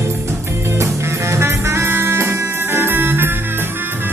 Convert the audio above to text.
(no speech)